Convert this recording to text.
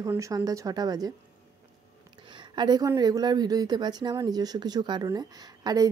এখন সন্ধ্যা 6টা বাজে। আর এখন রেগুলার ভিডিও দিতে পারছি না আমার নিজস্ব কিছু কারণে। আর এই